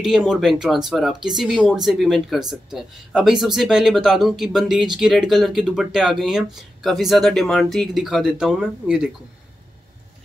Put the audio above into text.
और bank transfer, आप किसी भी मोड से पेमेंट कर सकते हैं। अब भाई सबसे पहले बता दूं कि बंदेज के रेड कलर के दुपट्टे आ गए हैं, काफी ज्यादा डिमांड थी, एक दिखा देता हूं मैं, ये देखो।